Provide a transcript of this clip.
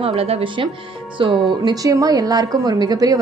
அவ்வளோதான் விஷயம். ஸோ நிச்சயமாக எல்லாருக்கும் ஒரு மிகப்பெரிய